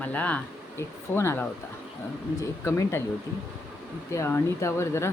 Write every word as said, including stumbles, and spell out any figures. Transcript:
मला एक फोन आला होता, म्हणजे एक कमेंट आली होती, त्या अनितावर जरा.